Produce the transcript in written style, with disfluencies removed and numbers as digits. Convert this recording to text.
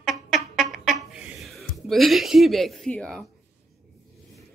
But let me get back to y'all.